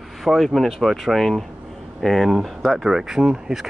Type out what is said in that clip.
5 minutes by train in that direction is